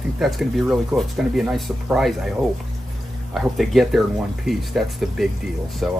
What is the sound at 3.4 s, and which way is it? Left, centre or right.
Speech, centre.